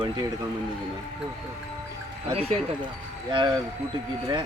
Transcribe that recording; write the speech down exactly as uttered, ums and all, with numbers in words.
ಒಂಟಿ ಹಿಡ್ಕೊಂಡ್ ಬಂದಿದ್ದೀನಿ. ಹಾಂ ಹಾಂ. ಎಷ್ಟು ಹೇಳ್ತಾ ಇದ್ದೀರಾ? ಯಾವ ಕೂಟಕ್ಕಿದ್ರೆ.